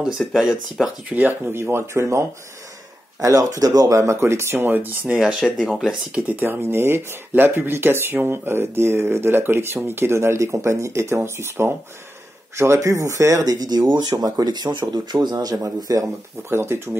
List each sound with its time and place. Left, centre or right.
0.2 s speech: centre
1.1 s speech: right
5.4 s speech: centre
5.9 s speech: centre; by 15.3 s right
15.3 s speech: right
16.4 s speech: right